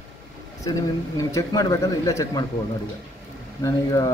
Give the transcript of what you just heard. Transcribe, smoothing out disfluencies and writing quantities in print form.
So ನಿಮ್ಗೆ check ಮಾಡಬೇಕಂದ್ರೆ ಇಲ್ಲೇ ಚೆಕ್ ಮಾಡ್ಕೋಬೋದು ನೋಡಿ. ಈಗ ನಾನೀಗ.